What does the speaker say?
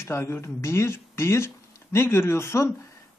Daha gördüm. 1, 1. Ne görüyorsun?